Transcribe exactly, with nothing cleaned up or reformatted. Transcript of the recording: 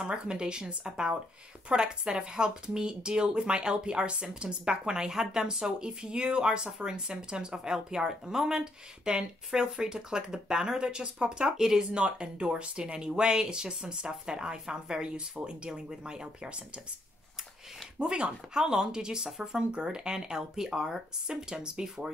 Recommendations about products that have helped me deal with my L P R symptoms back when I had them. So if you are suffering symptoms of L P R at the moment, then feel free to click the banner that just popped up. It is not endorsed in any way. It's just some stuff that I found very useful in dealing with my L P R symptoms. Moving on, how long did you suffer from GERD and L P R symptoms before